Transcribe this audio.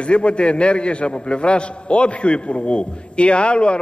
Οποιασδήποτε ενέργειες από πλευράς όποιου υπουργού ή άλλου.